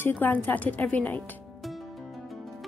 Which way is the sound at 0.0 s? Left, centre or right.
Left.